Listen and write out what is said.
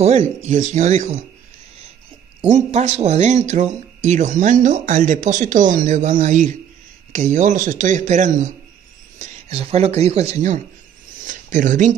Él. Y el Señor dijo, un paso adentro y los mando al depósito donde van a ir, que yo los estoy esperando. Eso fue lo que dijo el Señor. Pero es bien.